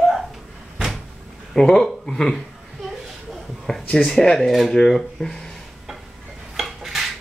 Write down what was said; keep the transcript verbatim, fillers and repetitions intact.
Whoa. Watch his head, Andrew.